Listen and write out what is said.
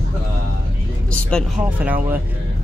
Spent half an hour.